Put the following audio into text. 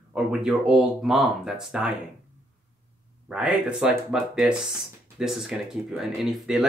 Or with your old mom that's dying, right? It's like, but this is going to keep you. And if they let